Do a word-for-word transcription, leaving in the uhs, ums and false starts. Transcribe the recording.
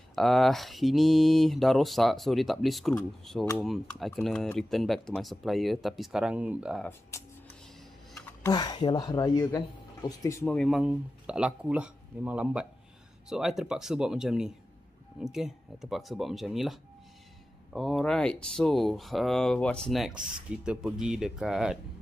Uh, ini dah rosak, so dia tak boleh screw. So I kena return back to my supplier. Tapi sekarang uh, ah, yalah, raya kan. Postage semua memang tak laku lah. Memang lambat. So I terpaksa buat macam ni. Okay, I terpaksa buat macam ni lah. Alright, so uh, what's next? Kita pergi dekat.